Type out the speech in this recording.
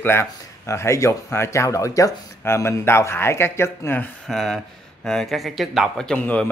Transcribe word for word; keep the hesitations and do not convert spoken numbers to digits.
Là thể dục, trao đổi chất, mình đào thải các chất các cái chất độc ở trong người.